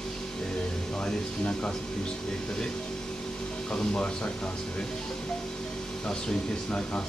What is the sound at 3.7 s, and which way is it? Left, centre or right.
Speech, left.